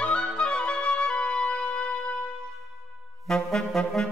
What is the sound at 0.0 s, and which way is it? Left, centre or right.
Music, left.